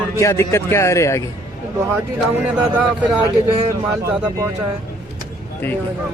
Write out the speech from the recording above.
क्या दिक्कत क्या आ रही है आगे? गुवाहाटी डाउन है दादा, फिर आगे जो है माल ज़्यादा पहुंचा है। ठीक है.